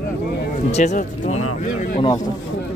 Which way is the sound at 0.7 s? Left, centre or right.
Left.